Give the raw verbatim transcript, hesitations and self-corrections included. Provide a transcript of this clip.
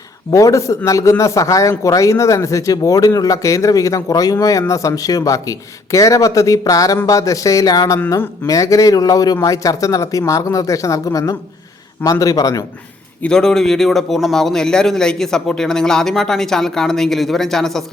Board സ് നൽകുന്ന സഹായം കുറയുന്നതനുസരിച്ച് ബോർഡിനുള്ള കേന്ദ്രവിഹിതം കുറയുമോ എന്ന സംശയവും ബാക്കി. കേര പദ്ധതി പ്രാരംഭ ദശയിലാണെന്നും മേഖലയിലുള്ളവരുമായി ചർച്ച നടത്തി മാർഗനിർദ്ദേശം നൽകുമെന്നും മന്ത്രി പറഞ്ഞു. ഇതോടുകൂടി വീഡിയോ ഇവിടെ പൂർണ്ണമാകുന്നു. എല്ലാവരും ഒന്ന് ലൈക്ക് സപ്പോർട്ട് ചെയ്യണം. നിങ്ങൾ ആദ്യമായിട്ടാണ് ഈ ചാനൽ കാണുന്നതെങ്കിൽ ഇതുവരെ ചാനൽ സബ്സ്ക്രൈബ്.